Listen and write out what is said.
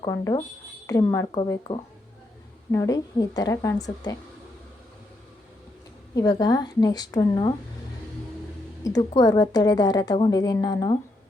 ಕೊಂಡು ಟ್ರಿಮ್ ಮಾಡ್ಕೋಬೇಕು. ನೋಡಿ, ಈ ಥರ ಕಾಣಿಸುತ್ತೆ. ಇವಾಗ ನೆಕ್ಸ್ಟ್ ಒನ್ನು, ಇದಕ್ಕೂ 60 ಎಳೆ ದಾರ ತಗೊಂಡಿದ್ದೀನಿ ನಾನು.